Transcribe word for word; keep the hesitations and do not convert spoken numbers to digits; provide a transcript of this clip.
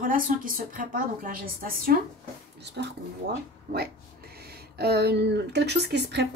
Relation qui se prépare, donc la gestation. J'espère qu'on voit. Ouais. Euh, quelque chose qui se prépare.